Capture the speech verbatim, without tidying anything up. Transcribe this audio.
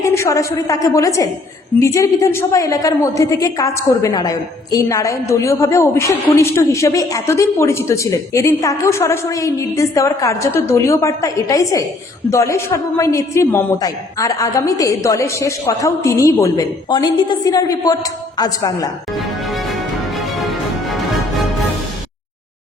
সরাসরি তাকে বলেছেন, নিজের বিধানসভা এলাকার মধ্যে থেকে কাজ করবে নারায়ণ। এই নারায়ণ দলীয়ভাবে অভিষেক ঘনিষ্ঠ হিসেবে এতদিন পরিচিত ছিলেন। এদিন তাকেও সরাসরি এই নির্দেশ দেওয়ার কার্যত দলীয় বার্তা এটাই যে দলের সর্বময় নেত্রী মমতাই, আর আগামীতে দলের শেষ কথাও তিনিই বলবেন। অনিন্দিতা সিনহার রিপোর্ট, আজ বাংলা।